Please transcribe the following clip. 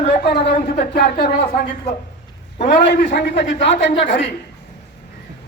लोकांना जाऊन तिथं चार चार वेळा सांगितलं, तुम्हालाही मी सांगितलं की जा त्यांच्या घरी.